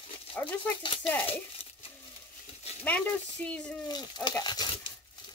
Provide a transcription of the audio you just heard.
I would just like to say, Mando season, okay.